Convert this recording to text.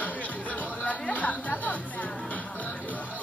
להביא לך.